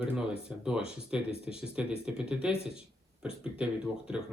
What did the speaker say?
Вернулися до 60-65 тисяч в перспективі 2-3.